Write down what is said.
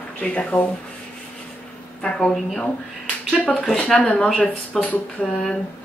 Czyli taką linią, czy podkreślamy może w sposób